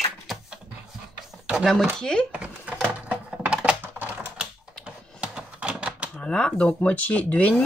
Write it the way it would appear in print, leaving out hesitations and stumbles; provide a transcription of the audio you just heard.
La moitié. Voilà, donc moitié 2,5.